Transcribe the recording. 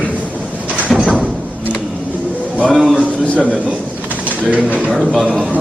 బాగానే ఉన్నాడు, చూశాను నేను. వేగంగా ఉన్నాడు, బాగానే ఉన్నాడు.